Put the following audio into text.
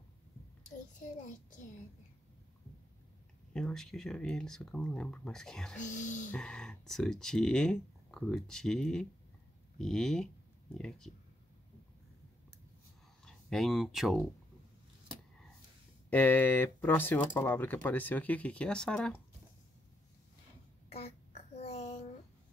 Quem será que era? Eu acho que eu já vi ele, só que eu não lembro mais quem era. Tsuchi, Kuchi, I e aqui. Enchou. Próxima palavra que apareceu aqui, o que que é, Sara? Gakuen.